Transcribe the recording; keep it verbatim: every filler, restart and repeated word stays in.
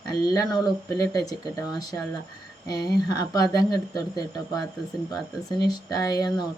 നല്ലോണം ഓൾ ഉപ്പിലിട്ട് വെച്ചിട്ടോ, മാഷാ അല്ലാ. ഏഹ് അപ്പോൾ അതങ്ങ് എടുത്ത് കൊടുത്തു കേട്ടോ പാത്തൂസിന്. പാത്തൂസിന് ഇഷ്ടമായോ.